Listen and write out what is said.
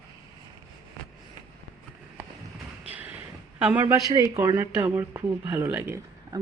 আমার বাসার এই কর্নারটা আমার খুব ভালো লাগে।